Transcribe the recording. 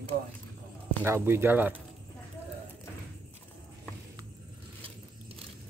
Nggak bui jalar.